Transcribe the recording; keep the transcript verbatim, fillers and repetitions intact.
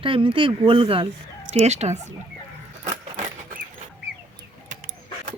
এটা এমনিতেই গোলগাল, টেস্ট আসবে।